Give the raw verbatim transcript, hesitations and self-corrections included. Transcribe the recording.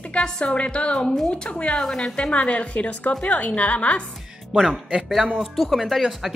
Sobre todo, mucho cuidado con el tema del giroscopio y nada más. Bueno, esperamos tus comentarios aquí.